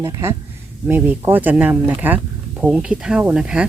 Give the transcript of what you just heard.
นะคะแม่วีก็จะนำนะคะผงขี้เถ้านะคะ